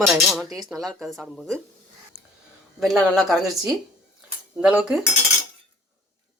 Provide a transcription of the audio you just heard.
ஆயிடும். ஆனால் டேஸ்ட் நல்லா இருக்காது சாப்பிடும்போது. வெல்லம் நல்லா கரைஞ்சிருச்சு. இந்த அளவுக்கு.